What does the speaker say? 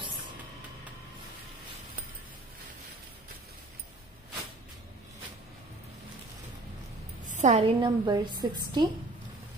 Saree number 60.